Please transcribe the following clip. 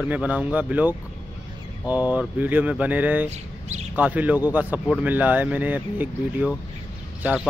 मैं बनाऊंगा ब्लॉग और वीडियो में बने रहे। काफ़ी लोगों का सपोर्ट मिल रहा है। मैंने अभी एक वीडियो 4-5।